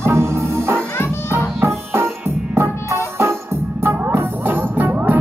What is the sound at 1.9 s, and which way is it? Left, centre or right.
Music, right.